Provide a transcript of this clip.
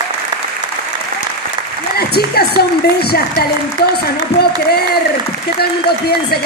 Las chicas son bellas, talentosas, no puedo creer que todo el mundo piense que